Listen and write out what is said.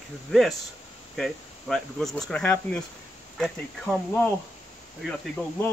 This, okay, right? Because what's going to happen is if they come low, you know, if they go low.